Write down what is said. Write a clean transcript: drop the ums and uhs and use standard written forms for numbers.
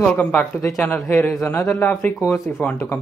Welcome back to the channel. Here is another live free course. If you want to